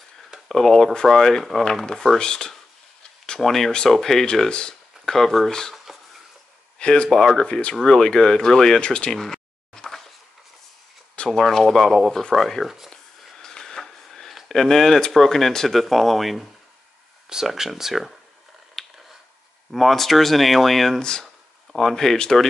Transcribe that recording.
of Oliver Frey. The first 20 or so pages covers his biography. It's really good, really interesting to learn all about Oliver Frey here. And then it's broken into the following sections here. Monsters and Aliens on page 30.